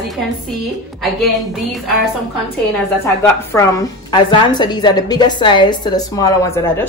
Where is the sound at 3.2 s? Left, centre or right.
Centre.